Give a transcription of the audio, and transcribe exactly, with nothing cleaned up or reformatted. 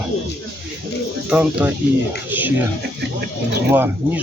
Танта і ще два ніж.